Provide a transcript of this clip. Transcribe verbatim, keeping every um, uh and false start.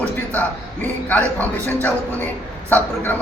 गोष्टीचा मी काळे फाउंडेशनच्या वतीने सातपूर ग्राम.